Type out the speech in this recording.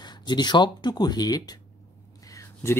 যদি সবটুকু হিট যদি